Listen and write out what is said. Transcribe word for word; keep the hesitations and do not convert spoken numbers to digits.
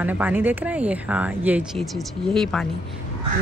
पानी देख रहे हैं ये, हाँ ये जी जी जी यही पानी।